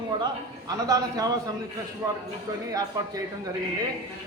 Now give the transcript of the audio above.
కూడా అన్నదాన సేవా సమితి ట్రస్ట్ వారు కూర్చొని ఏర్పాటు చేయడం జరిగింది.